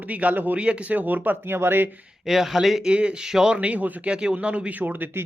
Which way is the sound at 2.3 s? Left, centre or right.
Centre.